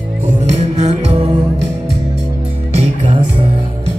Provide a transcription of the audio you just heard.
Ordenando mi casa.